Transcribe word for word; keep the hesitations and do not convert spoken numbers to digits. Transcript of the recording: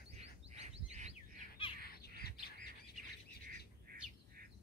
(no speech)